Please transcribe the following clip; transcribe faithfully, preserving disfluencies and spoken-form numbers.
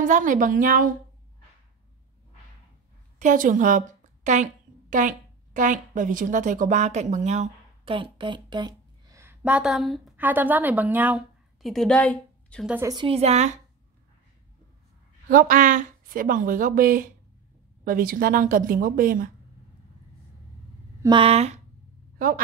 Giác này bằng nhau theo trường hợp cạnh, cạnh, cạnh, bởi vì chúng ta thấy có ba cạnh bằng nhau, cạnh, cạnh, cạnh. Ba tam, hai tam giác này bằng nhau thì từ đây chúng ta sẽ suy ra góc A sẽ bằng với góc B, bởi vì chúng ta đang cần tìm góc B mà. Mà góc